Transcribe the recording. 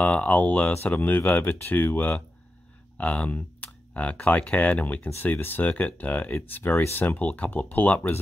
I'll sort of move over to KiCad, and we can see the circuit. It's very simple, a couple of pull-up